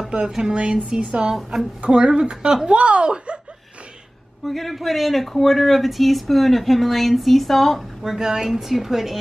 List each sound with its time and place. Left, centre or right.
0.4 s speech: right
1.3 s speech: centre
1.8 s speech: right
4.5 s speech: centre
8.0 s a woman's voice: centre